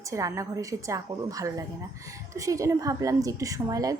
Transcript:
রান্নাঘরে এসে চা করবো ভালো লাগে না। তো সেই জন্য ভাবলাম যে একটু সময় লাগবে।